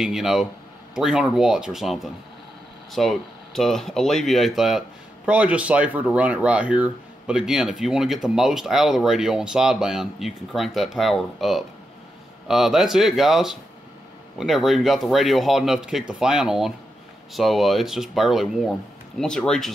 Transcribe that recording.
You know, 300 watts or something. So to alleviate that, probably just safer to run it right here. But again, if you want to get the most out of the radio on sideband, you can crank that power up. That's it, guys. We never even got the radio hot enough to kick the fan on, so it's just barely warm. Once it reaches